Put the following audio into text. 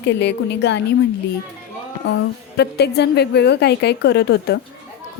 केले, कुणी गाणी म्हणली, प्रत्येकजण वेगवेगळं काही काही करत होतं.